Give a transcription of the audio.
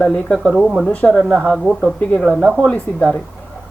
ಲೇಖಕರು ಮನುಷ್ಯರನ್ನ ಹಾಗೂ ಟೊಪ್ಪಿಗೆಗಳನ್ನು ಹೋಲಿಸಿದ್ದಾರೆ.